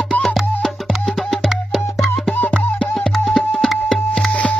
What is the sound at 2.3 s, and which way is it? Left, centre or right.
Music, left.